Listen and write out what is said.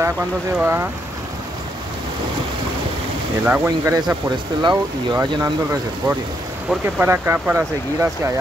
Cuando se baja, el agua ingresa por este lado y va llenando el reservorio, porque para acá, para seguir hacia allá.